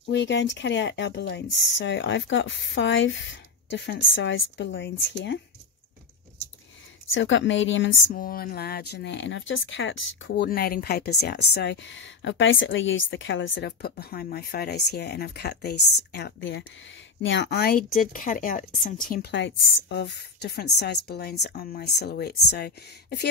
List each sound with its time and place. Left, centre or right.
0.1 s a woman's voice: left
7.2 s a woman's voice: left
8.2 s a woman's voice: left
19.3 s a woman's voice: left